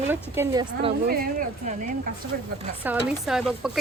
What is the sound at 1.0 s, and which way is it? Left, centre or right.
Speech, right.